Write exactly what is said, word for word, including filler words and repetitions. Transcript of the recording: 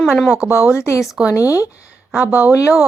మనం ఒక బౌల్ తీసుకొని ఆ బౌల్లో.